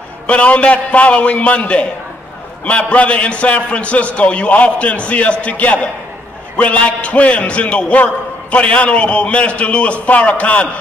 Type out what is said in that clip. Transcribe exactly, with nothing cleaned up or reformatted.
But on that following Monday, my brother in San Francisco, you often see us together. We're like twins in the work for the Honorable Minister Louis Farrakhan.